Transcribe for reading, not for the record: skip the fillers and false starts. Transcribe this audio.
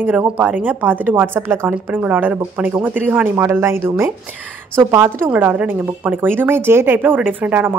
பாருங்கள், பார்த்துட்டு வாட்ஸ்அப்பில் கனெக்ட் பண்ணி உங்களோட ஆர்டரை புக் பண்ணிக்கோங்க. திருகாணி மாடல் தான் இதுவுமே. ஸோ பார்த்துட்டு உங்களோட ஆர்டரை நீங்கள் புக் பண்ணிக்கோங்க. இதுவுமே ஜே டைப்பில் ஒரு டிஃப்ரெண்ட்டான.